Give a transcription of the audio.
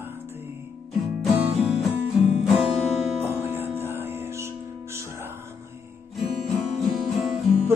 Оглядаєш шрами.